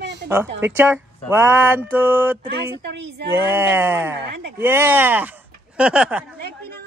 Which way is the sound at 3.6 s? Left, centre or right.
Centre.